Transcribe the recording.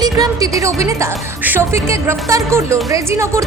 Telegram টিভির অভিনেতা শফিককে গ্রেফতার করল রেজিনগর।